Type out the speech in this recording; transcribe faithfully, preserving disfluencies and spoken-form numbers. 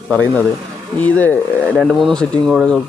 പറയുന്നത്. ഇത് രണ്ട് മൂന്ന് സിറ്റിങ്ങുകൾ.